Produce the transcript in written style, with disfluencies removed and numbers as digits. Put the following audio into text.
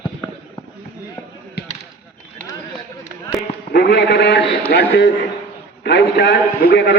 বুগি একাদশ versus five star. বুগি একাদশ।